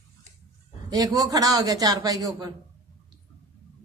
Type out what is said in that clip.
एक वो खड़ा हो गया चारपाई के ऊपर।